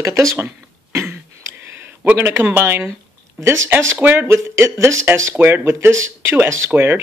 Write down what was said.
Look at this one. We're going to combine this s squared with this s squared with this 2s squared.